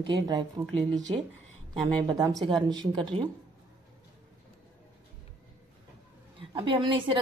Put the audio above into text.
के dry fruit ले लीजिए। यहाँ मैं बादाम से गार्निशिंग कर रही हूँ। अभी हमने इसे रख।